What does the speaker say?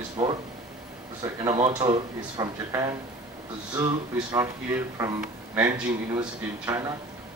Board. Professor Enomoto is from Japan. Zhu, who is not here, from Nanjing University in China.